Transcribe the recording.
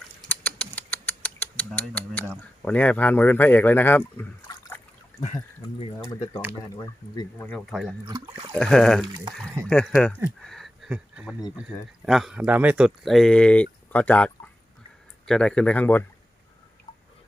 น้ำหน่อยไม่น้ วันนี้ไอ้พานหมวยเป็นพระเอกเลยนะครับ ำมันวิ่งแล้วมันจะจ่อหน้าหนูเว้ยมันวิ่งมันก็ถอยหลัง มันหนีไปเฉย เอาดำให้สุดไอ้กอจาก จะได้ขึ้นไปข้างบน